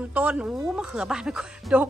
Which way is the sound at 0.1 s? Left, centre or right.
Centre.